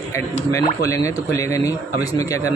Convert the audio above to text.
मेनू खोलेंगे तो खुलेगा नहीं। अब इसमें क्या करना।